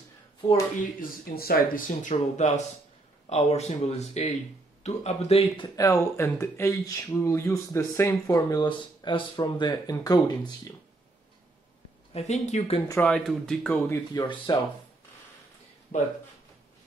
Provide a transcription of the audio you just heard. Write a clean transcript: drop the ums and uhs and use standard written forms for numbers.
4 is inside this interval, thus our symbol is A. To update L and H, we will use the same formulas as from the encoding scheme. I think you can try to decode it yourself, but